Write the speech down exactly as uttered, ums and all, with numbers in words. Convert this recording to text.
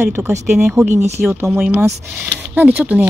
たりとかしてね、ほぎにしようと思います。なんでちょっとね、